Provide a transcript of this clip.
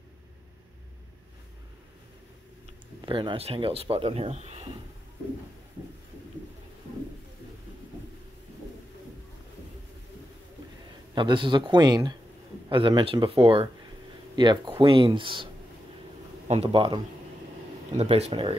Very nice hangout spot down here. Now this is a queen. As I mentioned before, you have queens on the bottom in the basement area.